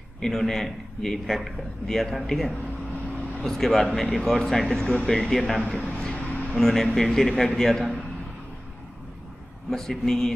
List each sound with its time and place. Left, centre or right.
0.2 s a man's voice: centre
3.1 s vehicle: centre
3.5 s a man's voice: centre
5.8 s a sound: centre
6.5 s a man's voice: centre
9.7 s a man's voice: centre